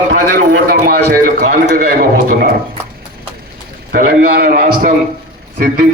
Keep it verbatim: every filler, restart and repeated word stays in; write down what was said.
ప్రజలు ఓటర్ మహాశయులు కానుకగా ఇవ్వబోతున్నారు. తెలంగాణ రాష్ట్రం సిద్ధి.